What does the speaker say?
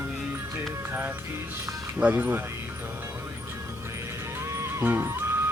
Gazipur. হুম।